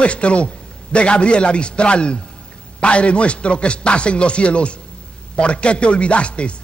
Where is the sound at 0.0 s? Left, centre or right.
Left.